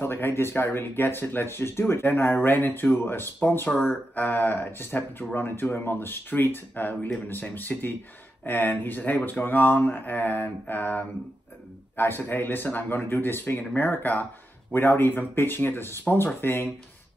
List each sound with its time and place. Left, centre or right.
0.0 s speech: left